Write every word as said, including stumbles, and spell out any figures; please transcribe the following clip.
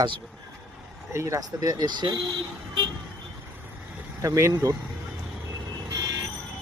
আসবে। এই রাস্তা দিয়ে এসে একটা মেন রোড।